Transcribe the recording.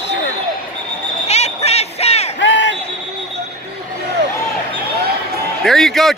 Head pressure! There you go.